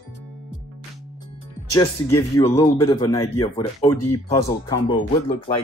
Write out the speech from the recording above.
Just to give you a little bit of an idea of what an OD puzzle combo would look like.